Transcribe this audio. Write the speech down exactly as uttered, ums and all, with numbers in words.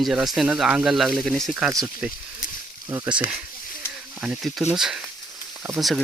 Danger असते ना, तर अंगाला लागलं की नुसती खाज सुटते. बघ कसं आहे. आणि तिथूनच आपण सगळे.